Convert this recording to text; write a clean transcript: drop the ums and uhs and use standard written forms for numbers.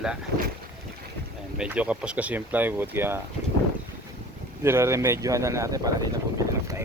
Ayan, medyo kapos kasi yung plywood kaya nire-remedyohan na natin para hindi na bumili ng plywood.